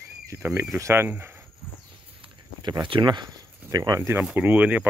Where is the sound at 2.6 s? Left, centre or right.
Right.